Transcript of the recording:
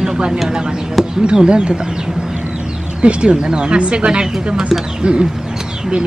पर्ने होला भनेको। मिठो हुँदैन त्यो त, टेस्टी हुँदैन। खासै बनाएको थियो त्यो मसला।